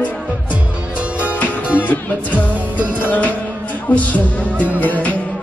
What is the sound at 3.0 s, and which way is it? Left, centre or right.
Music, left.